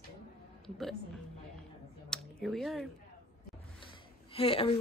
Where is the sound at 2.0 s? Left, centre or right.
Centre.